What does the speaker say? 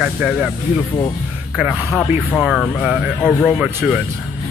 Got that beautiful kind of hobby farm aroma to it.